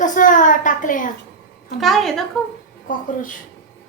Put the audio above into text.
कसं टाकलंय ह्या. काय आहे दाखव. कॉक्रोच.